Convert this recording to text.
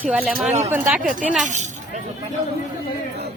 शिवाल्या मामी पण दाखवते ना.